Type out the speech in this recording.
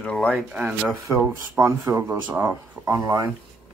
The light and the spun filters are online.